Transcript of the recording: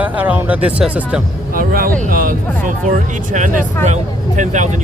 Around this system? Around, so for each hand it's around 10,000.